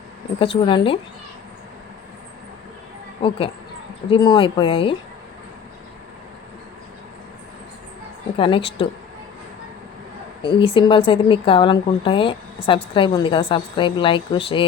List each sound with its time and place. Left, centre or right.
0.3 s a woman's voice: left
3.2 s a woman's voice: left
8.4 s a woman's voice: left
10.4 s a woman's voice: left